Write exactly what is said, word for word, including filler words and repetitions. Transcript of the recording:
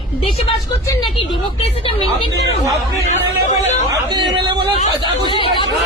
দেশে বাস করছেন নাকি? ডেমোক্রেসিটা মেনটেন করুন। আপনি এমএলএ বলে, আপনি এমএলএ বলে যা খুশি।